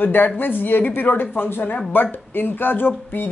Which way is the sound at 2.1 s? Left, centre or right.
Left.